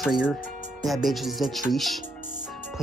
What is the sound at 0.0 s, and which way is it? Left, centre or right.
Speech, centre.